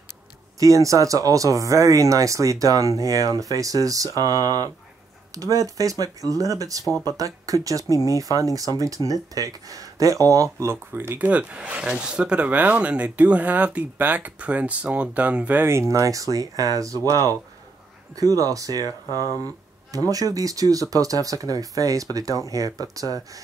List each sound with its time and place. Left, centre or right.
0.6 s speech: right
11.1 s speech: centre
15.6 s speech: right